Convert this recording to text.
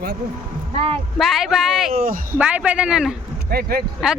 Bye bye bye పెద్దనాన్న.